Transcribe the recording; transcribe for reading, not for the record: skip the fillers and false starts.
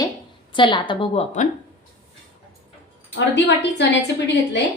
चला आता बघू आपण. अर्धी वाटी चण्याचे पीठ घेतलंय.